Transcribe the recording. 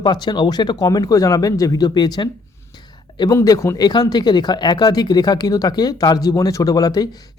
পাচ্ছেন অবশ্যই একটা কমেন্ট করে জানাবেন যে ভিডিও পেয়েছেন। এবং দেখুন এখান থেকে রেখা, একাধিক রেখা কিন্তু তাকে তার জীবনে ছোটোবেলাতেই।